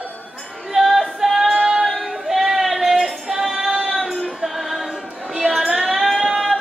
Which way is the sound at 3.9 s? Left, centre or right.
Centre.